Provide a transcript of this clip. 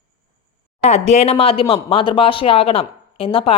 അധ്യയന മാധ്യമം മാതൃഭാഷയാകണം എന്ന.